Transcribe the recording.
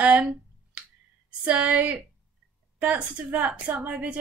So that sort of wraps up my video.